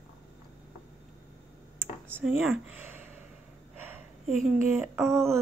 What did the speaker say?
So yeah, you can get all